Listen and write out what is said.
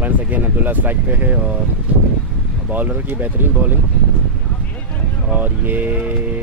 Once again Abdullah strike पे है और बॉलर की बेहतरीन बॉलिंग और ये।